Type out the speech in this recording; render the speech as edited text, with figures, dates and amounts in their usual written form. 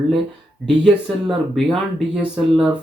ಒಳ್ಳೆ DSLR, beyond DSLR.